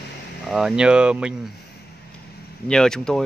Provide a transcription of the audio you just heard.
Nhờ chúng tôi.